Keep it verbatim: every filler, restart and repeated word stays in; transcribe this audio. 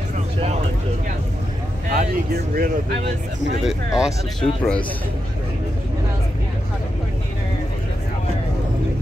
Challenge of how do you get rid of the Look at the awesome Supras.